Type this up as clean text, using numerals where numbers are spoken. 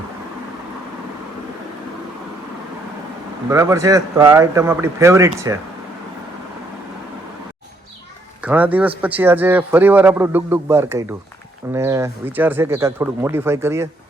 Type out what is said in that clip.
બરાબર છે. તો આ આઈટમ આપણી ફેવરિટ છે. ઘણા દિવસ પછી આજે ફરીવાર આપણું ડુગડુગ બહાર કાઢ્યું અને વિચાર છે કે કાંઈક થોડુંક મોડિફાઈ કરીએ.